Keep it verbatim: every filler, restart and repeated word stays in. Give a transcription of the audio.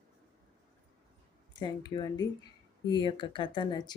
Thank you అండి. ఈ యొక్క కథ నచ్చి.